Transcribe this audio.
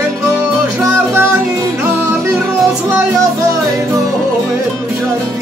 Lo giardino li rosla ya.